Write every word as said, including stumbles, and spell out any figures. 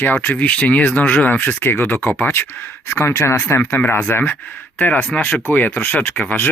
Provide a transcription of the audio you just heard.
Ja oczywiście nie zdążyłem wszystkiego dokopać. Skończę następnym razem. Teraz naszykuję troszeczkę warzyw.